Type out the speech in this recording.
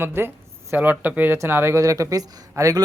মধ্যে সালোয়ারটা পেয়ে যাচ্ছেন 2.5 গজের একটা পিস। আর এগুলো।